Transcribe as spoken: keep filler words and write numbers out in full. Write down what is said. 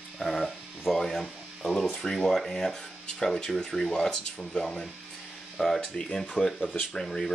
Uh, volume, a little three watt amp, it's probably two or three watts, it's from Velman, uh, to the input of the spring reverb.